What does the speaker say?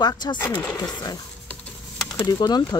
꽉 찼으면 좋겠어요. 그리고는 더.